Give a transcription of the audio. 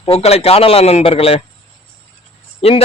பூக்களை காணலாம் நண்பர்களே. இந்த